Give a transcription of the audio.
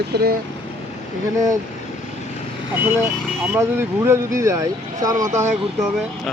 ক্ষেত্রে এখানে আসলে আমরা যদি ঘুরে যদি যাই, চার মাথা হয়ে ঘুরতে হবে।